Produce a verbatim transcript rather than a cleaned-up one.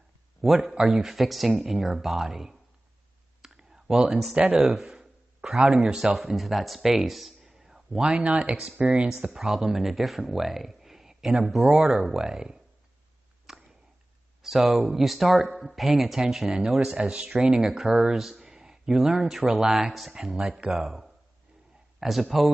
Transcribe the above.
What are you fixing in your body? Well, instead of crowding yourself into that space, why not experience the problem in a different way, in a broader way? So you start paying attention and notice as straining occurs, you learn to relax and let go, as opposed